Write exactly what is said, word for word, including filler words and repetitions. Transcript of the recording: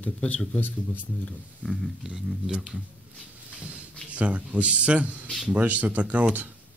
Т П Черкаської обласної ради. Угу, дякую. Так, ось це, бачите, така от.